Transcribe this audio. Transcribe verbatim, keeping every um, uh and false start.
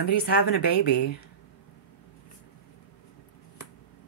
Somebody's having a baby.